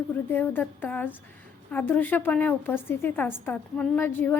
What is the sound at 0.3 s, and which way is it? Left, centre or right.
A woman's voice, centre.